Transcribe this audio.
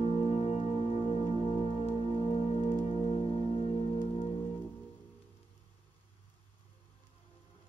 (no speech)